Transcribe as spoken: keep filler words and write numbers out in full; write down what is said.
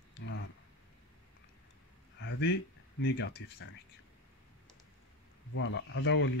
Voilà، هذه négatif ثانيك. Voilà، هذا هو.